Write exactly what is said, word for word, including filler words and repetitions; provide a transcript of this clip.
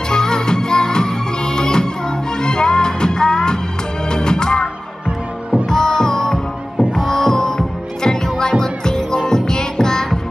Chacarito, chacarita. Oh, oh, extraño jugar contigo, muñeca.